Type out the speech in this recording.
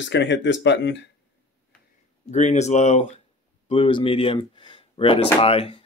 Just going to hit this button. Green is low, blue is medium, red is high.